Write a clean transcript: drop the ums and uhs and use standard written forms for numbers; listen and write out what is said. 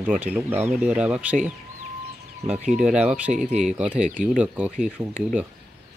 Ruột thì lúc đó mới đưa ra bác sĩ. Mà khi đưa ra bác sĩ thì có thể cứu được, có khi không cứu được.